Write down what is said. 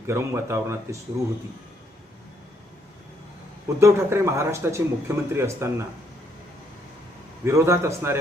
गरम वातावरणात ती सुरू होती. उद्धव ठाकरे महाराष्ट्राचे मुख्यमंत्री असताना विरोधात असणाऱ्या.